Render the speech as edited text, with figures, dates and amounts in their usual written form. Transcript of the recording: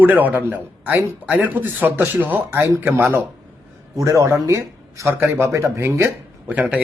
কোর্টের অর্ডার নাও, আইনের প্রতি শ্রদ্ধাশীল হও, আইনকে মানো। কোর্টের অর্ডার নিয়ে সরকারিভাবে এটা ভেঙ্গে ওইখানে একটা।